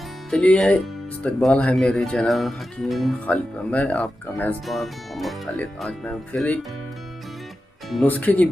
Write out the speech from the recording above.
चलिए, इस्तकबाल है मेरे चैनल हकीम खालिद पर। मैं आपका मेज़बान मोहम्मद खालिद। आज मैं फिर एक नुस्खे की।